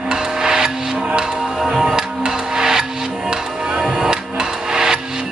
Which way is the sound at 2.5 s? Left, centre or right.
Centre.